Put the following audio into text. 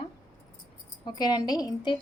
ఓకేనండి, ఇంతే.